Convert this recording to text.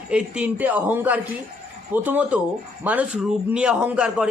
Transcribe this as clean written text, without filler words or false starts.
এই তিনটে অহংকার কি? প্রথমত, মানুষ রূপ নিয়ে অহংকার করে।